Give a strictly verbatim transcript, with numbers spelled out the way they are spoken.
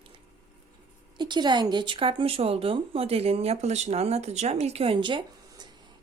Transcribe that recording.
İki renge çıkartmış olduğum modelin yapılışını anlatacağım. İlk önce